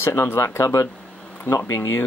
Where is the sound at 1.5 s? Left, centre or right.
Left.